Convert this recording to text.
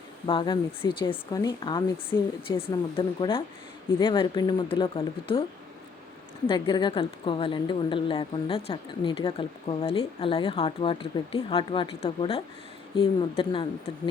బాగా మిక్సీ చేసుకొని ఆ మిక్సీ చేసిన ముద్దను కూడా ఇదే వరిపిండి ముద్దలో కలుపుతూ దగ్గరగా కలుపుకోవాలండి. ఉండలు లేకుండా నీట్గా కలుపుకోవాలి. అలాగే హాట్ వాటర్ పెట్టి హాట్ వాటర్తో కూడా ఈ ముద్దను అంతటిని.